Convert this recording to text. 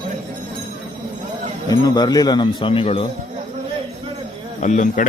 ಇನ್ನೂ ಬರಲಿಲ್ಲ ನಮ್ಮ ಸ್ವಾಮಿಗಳು. ಅಲ್ಲೊಂದು ಕಡೆ.